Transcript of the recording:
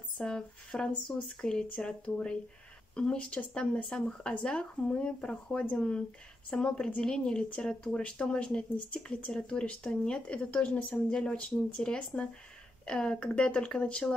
Французской литературой. Мы сейчас там на самых азах, мы проходим само определение литературы, что можно отнести к литературе, что нет. Это тоже на самом деле очень интересно. Когда я только начала